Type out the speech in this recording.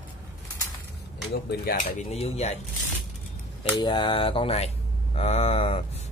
Để rút pin ra tại vì nó dưới dây. Thì con này.